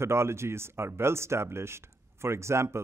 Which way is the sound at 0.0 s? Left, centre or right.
Right.